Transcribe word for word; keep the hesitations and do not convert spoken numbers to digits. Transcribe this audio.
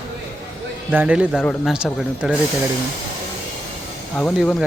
Dandeli Dharwad non stop ಗಾಡಿ, ತಡೆ ರೈತ ಗಾಡಿ. ಆಗೊಂದು ಈಗೊಂದು.